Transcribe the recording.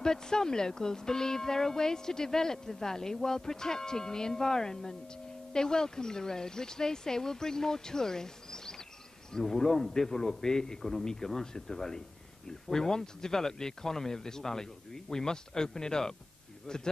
But some locals believe there are ways to develop the valley while protecting the environment. They welcome the road, which they say will bring more tourists. Nous voulons développer économiquement cette vallée. We want to develop the economy of this valley. We must open it up.